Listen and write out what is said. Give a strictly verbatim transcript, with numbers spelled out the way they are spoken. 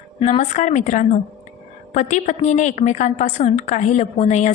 नमस्कार मित्रांनो, पती पत्नीने एकमेकांपासून काही लपवू नये.